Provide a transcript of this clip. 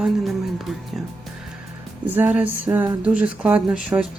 Плани на майбутнє. Зараз дуже складно щось.